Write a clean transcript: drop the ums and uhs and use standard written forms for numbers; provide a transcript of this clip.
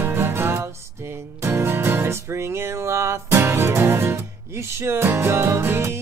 Houston, and spring in Lafayette. You should go.